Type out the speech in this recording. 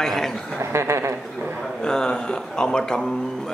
แห้ง เอามาทำ